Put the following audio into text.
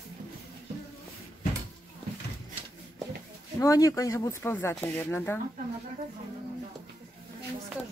Ну, они, конечно, будут сползать, наверное, да? Я не скажу.